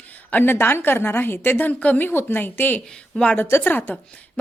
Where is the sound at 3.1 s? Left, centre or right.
Left.